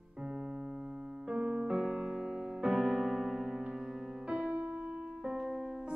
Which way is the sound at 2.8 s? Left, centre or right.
Centre.